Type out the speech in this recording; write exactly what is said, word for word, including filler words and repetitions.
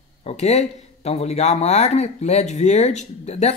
Ok? Então vou ligar a máquina, L E D verde.